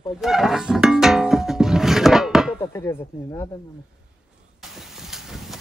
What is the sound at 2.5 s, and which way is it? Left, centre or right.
Speech, centre.